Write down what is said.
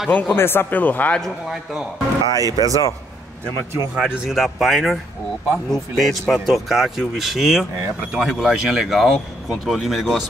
Vamos começar pelo rádio. Vamos lá então, ó. Aí, Pezão. Temos aqui um rádiozinho da Pioneer. Opa, no pente pra tocar aqui o bichinho. É, pra ter uma regulagem legal, controlinho igual.